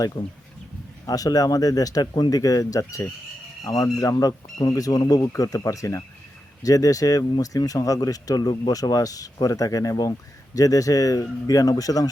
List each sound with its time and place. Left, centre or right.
1.0 s speech: left